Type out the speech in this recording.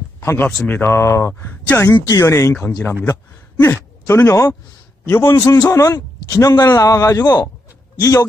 반갑습니다. 자, 인기 연예인 강진아입니다. 네, 저는요, 이번 순서는 기념관을 나와가지고 이 여기.